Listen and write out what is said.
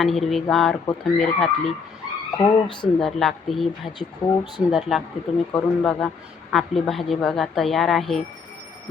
हिरवीगार कोथिंबीर घातली. खूप सुंदर लागते ही भाजी, खूप सुंदर लागते. तुम्ही करून बघा. आपली भाजी बघा तयार आहे.